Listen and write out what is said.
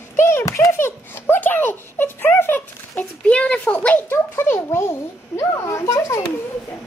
There, perfect. Look at it. It's perfect. It's beautiful. Wait, don't put it away. No, I'm just trying to make it.